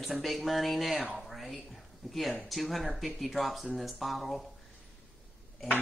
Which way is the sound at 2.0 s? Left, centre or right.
Centre.